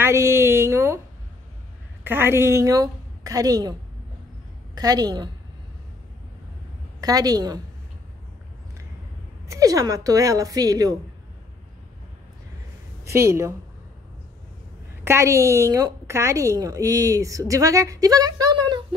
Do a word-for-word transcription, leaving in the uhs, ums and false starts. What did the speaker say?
Carinho. Carinho. Carinho. Carinho. Carinho. Você já matou ela, filho? Filho. Carinho, carinho. Isso. Devagar, devagar. Não, não, não.